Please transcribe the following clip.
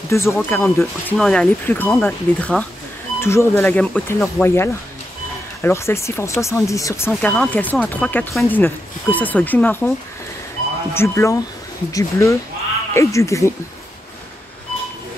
2,42 €. Sinon, il y a les plus grandes, les draps, toujours de la gamme Hôtel Royal. Alors celles-ci font 70 sur 140 et elles sont à 3,99 €. Que ce soit du marron, du blanc, du bleu et du gris.